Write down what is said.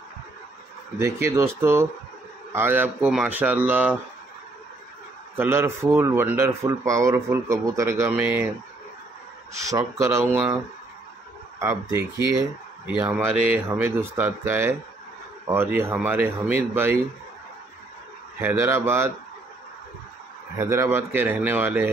देखिए दोस्तों, आज आपको माशाअल्लाह colourful, wonderful, powerful कबूतर का मैं शौक़ कराऊंगा। आप देखिए, ये हमारे हमीद उस्ताद का है और ये हमारे हमीद भाई हैदराबाद के रहने वाले हैं।